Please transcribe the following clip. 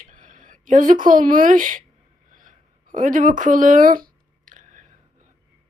Yazık olmuş. Hadi bakalım.